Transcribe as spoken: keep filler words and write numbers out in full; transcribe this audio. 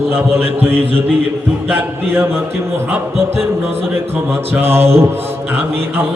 আল্লাহ বলে, তুই যদি একটু ডাক দিয়ে আমাকে মোহাব্বতের নজরে ক্ষমা চাও, আমি আল্লাহ।